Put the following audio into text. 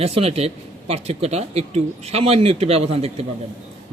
ম্যাসোনাইটের পার্থক্যটা একটু সামান্য একটু ব্যবধান দেখতে পাবেন।